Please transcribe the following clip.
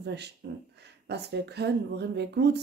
Möchten, was wir können, worin wir gut